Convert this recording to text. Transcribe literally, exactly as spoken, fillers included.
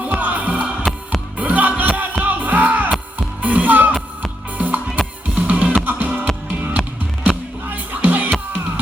รักและน้องแฮ